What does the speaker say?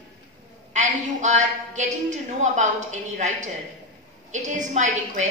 And you are getting to know about any writer, it is my request.